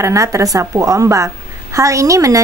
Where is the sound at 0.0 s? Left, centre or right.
Right.